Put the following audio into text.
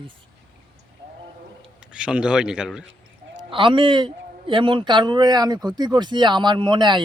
সন্দেহ হয়নি কারোর? আমি এমন কারণে আমি ক্ষতি করছি আমার মনে।